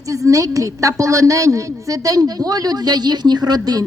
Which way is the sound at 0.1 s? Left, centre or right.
Right.